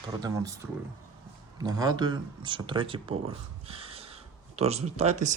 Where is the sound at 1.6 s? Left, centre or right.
Centre.